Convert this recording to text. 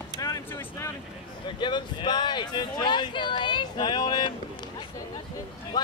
Stay on him, Tilly, stay on him. So give him space. Tilly. Stay on him.